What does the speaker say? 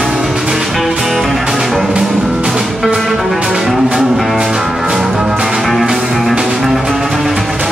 (no speech)